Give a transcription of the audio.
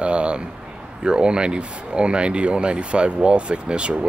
your 090, 095 wall thickness or